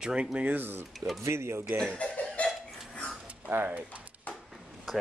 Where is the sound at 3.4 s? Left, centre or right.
Right.